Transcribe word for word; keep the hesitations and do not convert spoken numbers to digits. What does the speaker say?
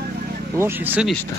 Лоши сънища.